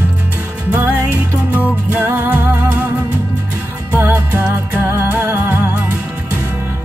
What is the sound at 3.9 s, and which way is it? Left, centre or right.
Music, right.